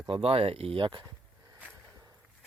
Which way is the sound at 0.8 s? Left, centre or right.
Right.